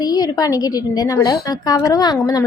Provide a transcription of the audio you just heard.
ഈ ഒരു പണി കിട്ടിയിട്ടുണ്ട്. നമ്മുടെ കവർ വാങ്ങുമ്പോൾ നമ്മൾ.